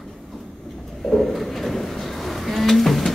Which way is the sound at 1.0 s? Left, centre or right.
Centre.